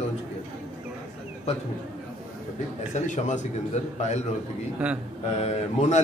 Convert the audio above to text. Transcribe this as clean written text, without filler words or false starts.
Launch किया था पथ में। तो फिर ऐसा नहीं, शमा सिकंदर, पायल रोहतगी, मोना।